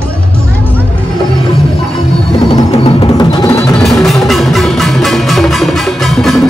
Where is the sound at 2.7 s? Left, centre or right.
Centre.